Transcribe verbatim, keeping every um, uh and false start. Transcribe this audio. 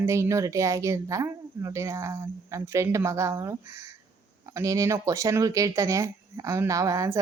ಇನ್ನೂ ರೆಡಿ ಆಗಿಲ್ಲ ನೋಡಿ. ನನ್ನ ಫ್ರೆಂಡ್ ಮಗ ಅವನು, ಅವನೇನೇನೋ ಕ್ವಶನ್ಗಳು ಕೇಳ್ತಾನೆ, ಅವ್ನು ನಾವು ಆನ್ಸರ್.